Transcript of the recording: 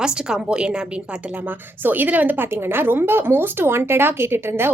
Last combo என்ன அப்படின்னு பார்த்துடலாமா? ஸோ இதில் வந்து பார்த்தீங்கன்னா ரொம்ப மோஸ்ட் வாண்டடாக கேட்டுட்டு இருந்த.